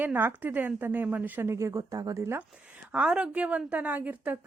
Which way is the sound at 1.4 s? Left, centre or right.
Right.